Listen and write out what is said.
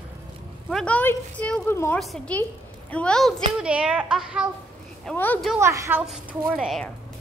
We're going to Gulmohar City and we'll do there a house, and we'll do a house tour there.